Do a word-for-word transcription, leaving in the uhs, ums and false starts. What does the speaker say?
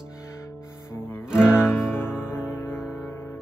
forever.